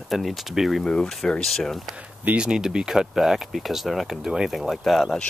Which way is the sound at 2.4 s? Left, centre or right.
Centre.